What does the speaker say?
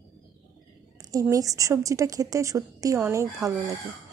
এই মিক্সড সবজিটা খেতে সত্যি অনেক ভালো লাগে।